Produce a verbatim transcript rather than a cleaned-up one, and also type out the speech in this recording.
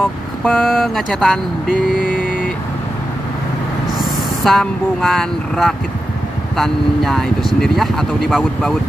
pengecatan di sambungan rakitannya itu sendiri ya, atau di baut-baut.